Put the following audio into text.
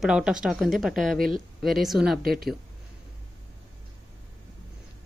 ఇప్పుడు out of stock ఉంది, but will very soon update you.